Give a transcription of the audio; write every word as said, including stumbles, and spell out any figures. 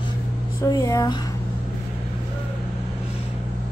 So yeah.